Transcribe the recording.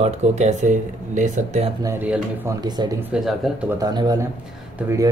को कैसे ले सकते हैं अपने Realme phone की सेटिंग्स पे जाकर, तो बताने वाले हैं। तो वीडियो।